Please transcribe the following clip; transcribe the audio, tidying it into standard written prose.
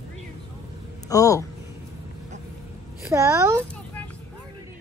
Oh. So?